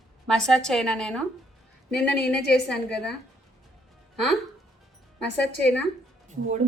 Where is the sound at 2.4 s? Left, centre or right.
Left.